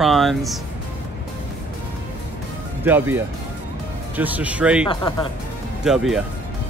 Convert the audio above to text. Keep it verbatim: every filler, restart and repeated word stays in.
Prawns. W. Just a straight W.